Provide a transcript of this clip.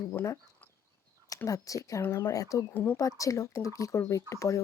না ভাবছি, কারণ আমার এত ঘুমও পাচ্ছিল, কিন্তু কি করবো, একটু পরে।